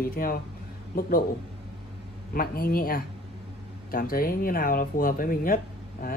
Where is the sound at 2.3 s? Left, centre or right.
Left.